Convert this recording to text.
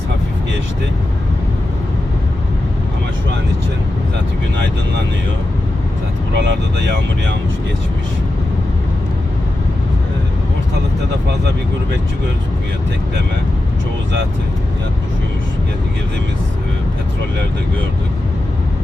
Hafif geçti. Ama şu an için zaten gün aydınlanıyor. Zaten buralarda da yağmur yağmış geçmiş. Ortalıkta da fazla bir gurbetçi gözükmüyor. Tekleme. Çoğu zaten yatmış uyumuş. Girdiğimiz petrollerde gördük.